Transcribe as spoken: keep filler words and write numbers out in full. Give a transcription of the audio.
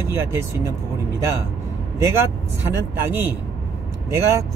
이야기가 될 수 있는 부분입니다. 내가 사는 땅이 내가